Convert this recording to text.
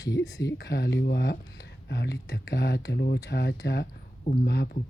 girisikharīva ariṭṭhakā ca rojā ca ummāpupphanibhāsino,